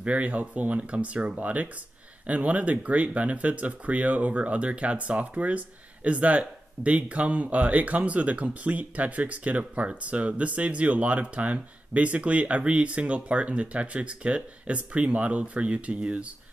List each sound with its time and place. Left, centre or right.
0.0 s speech: right